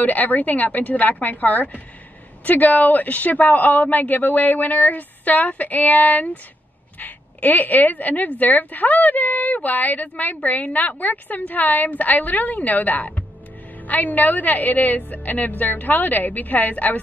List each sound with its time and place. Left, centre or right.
0.0 s speech: left